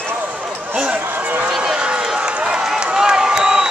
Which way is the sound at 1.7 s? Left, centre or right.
Right.